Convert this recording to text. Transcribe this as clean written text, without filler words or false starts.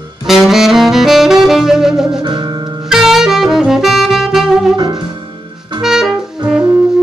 (no speech)